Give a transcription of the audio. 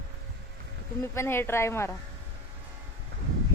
तुम्ही पण हे ट्राय मारा.